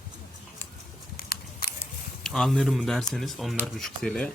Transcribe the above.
Alınır mı derseniz 14,5 TL.